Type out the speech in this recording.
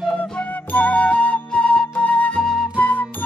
(no speech)